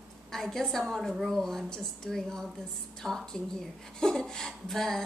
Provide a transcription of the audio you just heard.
I guess I'm on a roll. I'm just doing all this talking here. But